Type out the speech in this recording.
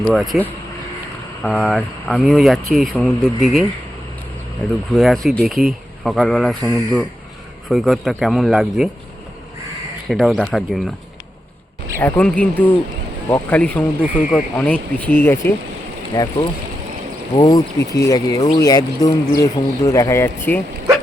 আছে। আর আমিও যাচ্ছি এই সমুদ্রের দিকে, একটু ঘুরে আসি, দেখি সকালবেলা সমুদ্র সৈকতটা কেমন লাগছে সেটাও দেখার জন্য। এখন কিন্তু বকখালি সমুদ্র সৈকত অনেক পিছিয়ে গেছে, দেখো বহুত পিছিয়ে গেছে। ওই একদম দূরে সমুদ্র দেখা যাচ্ছে।